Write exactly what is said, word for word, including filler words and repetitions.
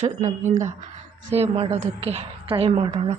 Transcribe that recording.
ನಮ್ಮಿಂದ ಸೇವ್ ಮಾಡೋದಕ್ಕೆ ಟ್ರೈ ಮಾಡೋಣ.